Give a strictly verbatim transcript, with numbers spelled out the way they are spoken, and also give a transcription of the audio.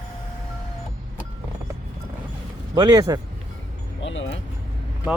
बोलिए సార్. బాగున్నావా?